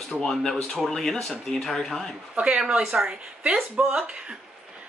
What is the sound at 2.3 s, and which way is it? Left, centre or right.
Speech, right.